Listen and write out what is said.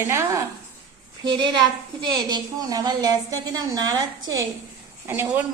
না ফেরে রাত্রিরে দেখুন আবার ল্যাজটা কিরম নাড়াচ্ছে, মানে ওর।